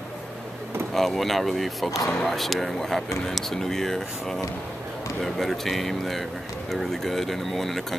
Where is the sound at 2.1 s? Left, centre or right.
Centre.